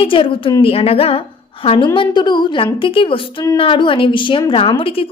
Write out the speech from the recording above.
జరుగుతుంది అనగా హనుమంతుడు లంకకి వస్తున్నాడు అనే విషయం రాముడికి.